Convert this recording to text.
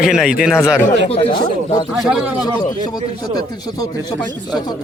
নাই 3000। 3200, 3200, 3200, 3300, 3400, 3500।